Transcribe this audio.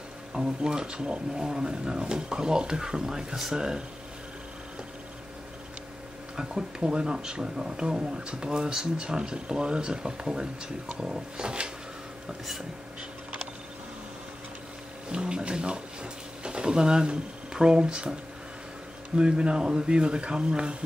I'll have worked a lot more on it and it'll look a lot different, like I say. I could pull in actually, but I don't want it to blur. Sometimes it blurs if I pull in too close. Let me see. No, maybe not. But then I'm prone to moving out of the view of the camera.